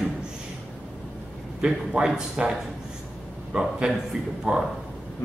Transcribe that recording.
Big white statues, about 10 feet apart.